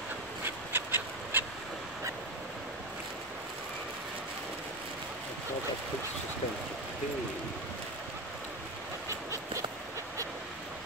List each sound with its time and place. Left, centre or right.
0.5 s duck: right